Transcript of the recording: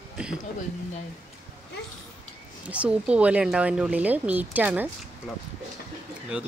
Soup പോലെ ഉണ്ടാവും അതിന്റെ ഉള്ളിൽ, മീറ്റാണ്.